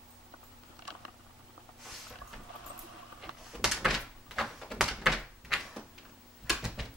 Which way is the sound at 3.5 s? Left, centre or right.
Centre.